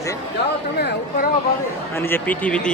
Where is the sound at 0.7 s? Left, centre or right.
Left.